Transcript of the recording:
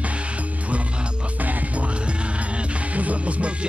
Roll up a fat one. 'Cause I'ma smoke.